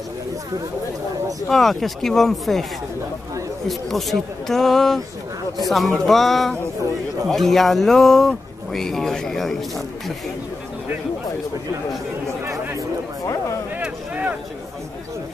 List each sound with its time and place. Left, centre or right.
1.5 s speech: centre
3.6 s speech: centre
13.8 s vehicle: centre